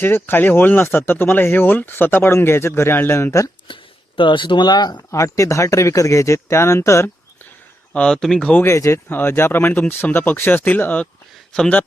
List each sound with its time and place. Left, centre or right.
0.0 s speech: left
4.6 s speech: left
5.1 s speech: left
7.9 s speech: centre
8.6 s speech: left
9.0 s speech: left